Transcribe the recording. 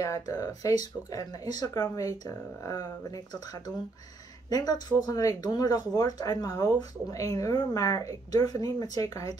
De Facebook en de Instagram weten wanneer ik dat ga doen. Ik denk dat het volgende week donderdag wordt uit mijn hoofd om 1 uur. Maar ik durf het niet met zekerheid.